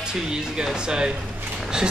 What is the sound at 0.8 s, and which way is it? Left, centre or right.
Speech, centre.